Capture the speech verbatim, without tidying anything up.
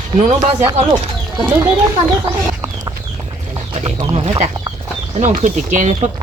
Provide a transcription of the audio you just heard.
หนูหนูเบาเสียงก่อนลูกเดินเดินเดินก่อนเดินก่อนเดิน ปลาเด็กของน้องนะจ๊ะแล้วน้องคือจะแกงพวก